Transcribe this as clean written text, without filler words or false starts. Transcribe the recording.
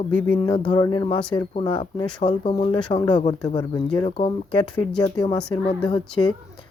বিভিন্ন ধরনের মাছের পোনা আপনি স্বল্প মূল্যে সংগ্রহ করতে পারবেন। যেরকম ক্যাটফিশ জাতীয় মাছের মধ্যে হচ্ছে।